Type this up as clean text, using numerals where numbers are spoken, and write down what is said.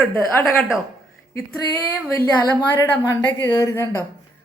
ഉണ്ട്. ആട്ടെ കണ്ടോ, ഇത്രയും വലിയ അലമാരയുടെ മണ്ടയ്ക്ക് കയറി കണ്ടോ.